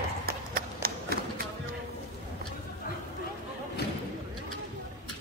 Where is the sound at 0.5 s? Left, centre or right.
Right.